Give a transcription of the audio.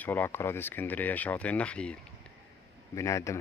والعقارات اسكندرية شاطئ النخيل. بنقدم.